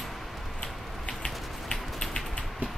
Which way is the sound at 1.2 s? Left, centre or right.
Left.